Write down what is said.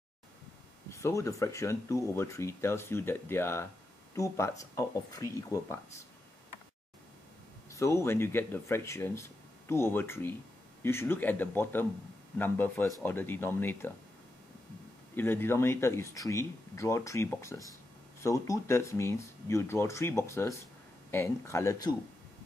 So the fraction 2 over 3 tells you that there are 2 parts out of 3 equal parts. So when you get the fractions 2 over 3, you should look at the bottom number first, or the denominator. If the denominator is 3, draw 3 boxes. So 2/3 means you draw 3 boxes and color 2.